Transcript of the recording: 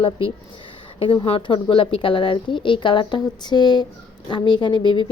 গোলাপি, একদম hot hot গোলাপি কালার আর কি। এই কালারটা হচ্ছে আমি এখানে বেবি।